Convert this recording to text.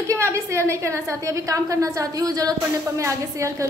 कि मैं अभी शेयर नहीं करना चाहती, अभी काम करना चाहती हूँ, ज़रूरत पड़ने पर मैं आगे शेयर करूँ।